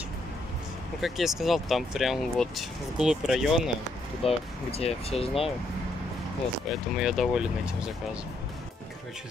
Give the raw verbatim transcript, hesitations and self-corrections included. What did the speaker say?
Ну, как я и сказал, там прям вот вглубь района, туда, где я все знаю. Вот, поэтому я доволен этим заказом. Короче,